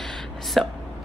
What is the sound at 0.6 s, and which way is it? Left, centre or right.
Hiccup, centre.